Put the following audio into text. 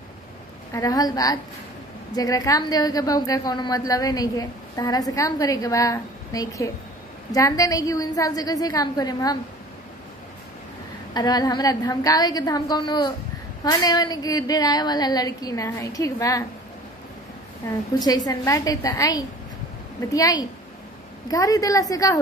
आ रहल बात जकरा काम देवे के बा ओकरा कोनो मतलबे नहीं है, तहरा से काम करे के बा नहीं खे, जानते नहीं कि उ इंसान से कैसे काम करेम हम। और रहल हमरा धमकावे के, तो हम कोनो हने हने के डराए वाला लड़की ना है, ठीक बा। कुछ ऐसन बाटे त आई बतियाई, गाड़ी देला से का।